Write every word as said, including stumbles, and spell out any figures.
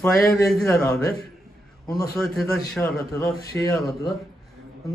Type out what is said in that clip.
İtfaiyeye verdiler haber. Ondan sonra TEDAŞ'ı aradılar, şeyi aradılar.